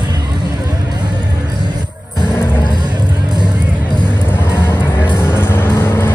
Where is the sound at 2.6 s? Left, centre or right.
Right.